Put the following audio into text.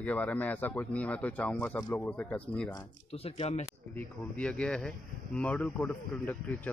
के बारे में ऐसा कुछ नहीं है, मैं तो चाहूँगा सब लोग उसे कश्मीर आएँ। तो सर क्या मैं के लिए खोल दिया गया है। Model code of conduct.